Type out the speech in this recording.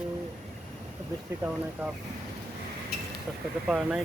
বৃষ্টির কারণে কাজ শেষ করতে পারে নাই।